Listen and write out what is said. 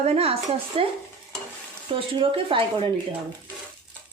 হবে না, আস্তে আস্তে টোস্টগুলোকে ফ্রাই করে নিতে হবে।